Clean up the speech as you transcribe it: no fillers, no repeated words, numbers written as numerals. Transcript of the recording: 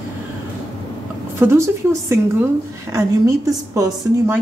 For those of you who are single and you meet this person, you might